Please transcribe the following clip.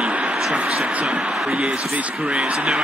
Track set up 3 years of his career. So no.